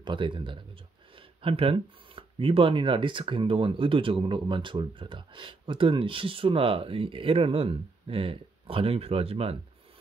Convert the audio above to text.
받아야 된다는 거죠. 한편 위반이나 리스크 행동은 의도적으로 엄한 처벌이 필요하다. 어떤 실수나 에러는 관용이 필요하지만.